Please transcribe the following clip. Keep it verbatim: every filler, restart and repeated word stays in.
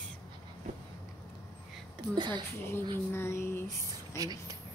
The massage was really nice. I